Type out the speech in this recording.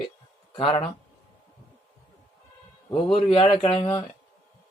காரணம், ஒவ்வொரு வியாழக்கிழமையும்.